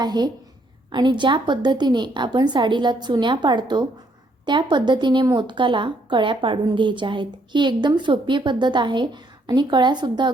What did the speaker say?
आहे आणि ज्या पद्धतीने आपण साडीला चुन्या पाडतो त्या पद्धतीने मोदकाला कळ्या पाडून घ्यायच्या आहेत. ही एकदम सोपी पद्धत आहे आणि कळ्यासुद्धा.